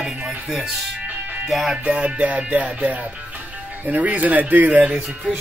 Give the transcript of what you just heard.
Like this. Dab, dab, dab, dab, dab. And the reason I do that is it gives